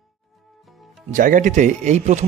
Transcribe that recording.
জায়গাটিতে এই প্রথম।